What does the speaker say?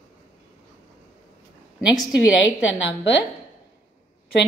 Next we write the number.